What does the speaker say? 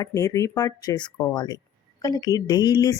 వాటిని రీపాట్ చేసుకోవాలి. మొక్కలకి డైలీ.